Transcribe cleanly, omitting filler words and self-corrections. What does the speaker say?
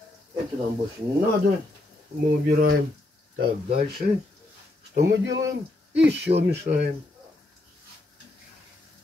Это нам больше не надо. Мы убираем. Так, дальше. Что мы делаем? Еще мешаем.